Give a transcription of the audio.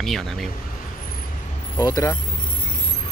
Camión, amigo. Otra.